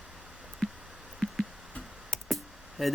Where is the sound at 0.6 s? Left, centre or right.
Centre.